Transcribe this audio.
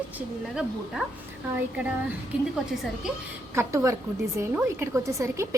చిన్నగా బూట. ఇక్కడ కిందికి వచ్చేసరికి కట్టు వర్క్ డిజైను, ఇక్కడికి వచ్చేసరికి.